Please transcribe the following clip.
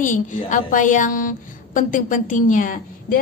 Apa yang penting-pentingnya.